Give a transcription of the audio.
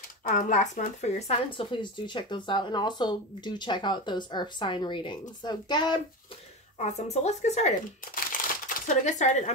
last month for your sign, so please do check those out, and also do check out those earth sign readings. Okay, awesome. So let's get started. So to get started, I'm